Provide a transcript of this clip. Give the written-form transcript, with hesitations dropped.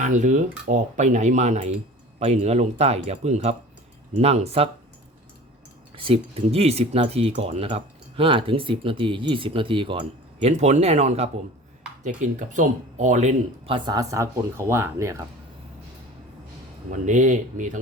านหรือออกไปไหนมาไหน ไปเหนือลงใต้อย่าพึ่งครับ นั่งสัก 10ถึง20 นาทีก่อนนะครับ5ถึง10 นาที 20 นาทีก่อน เห็นผลแน่นอนครับผม จะกินกับส้ม orange ภาษาสากลเขาว่าเนี่ยครับ วันนี้มีทั้ง